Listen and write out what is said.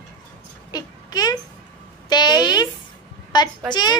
21, 23, 25।